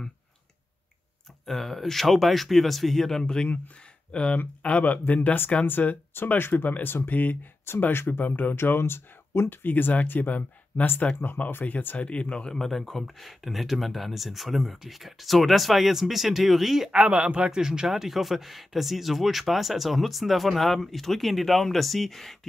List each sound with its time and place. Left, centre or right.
1.4 s speech: centre; by 7.3 s left
7.7 s speech: left
8.1 s speech: left
9.5 s speech: left
12.0 s speech: left
12.5 s speech: centre
16.9 s speech: right
17.6 s speech: centre